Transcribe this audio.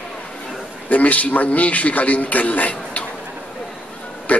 E mi si magnifica l'intelletto.